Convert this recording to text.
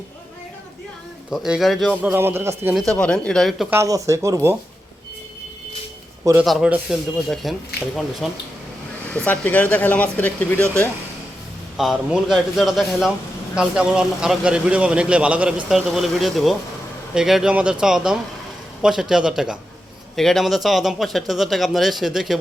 তো এই গাড়িটিও আপনারা আমাদের কাছ থেকে নিতে পারেন। এটা একটু কাজ আছে, করব, করে তারপর এটা সেল দেবো। দেখেন গাড়ি কন্ডিশন। তো চারটি গাড়ি দেখাইলাম আজকের একটি ভিডিওতে। আর মূল গাড়িটি যেটা দেখাইলাম, কালকে আবার অন্য আরেক গাড়ি ভিডিও পাবেন, এগুলো ভালো করে বিস্তারিত বলে ভিডিও দেবো। এই গাড়িটি আমাদের চাওয়া দাম 65,000 টাকা। এই গাড়িটা আমাদের চাওয়া দাম 65,000 টাকা। আপনারা এসে দেখে।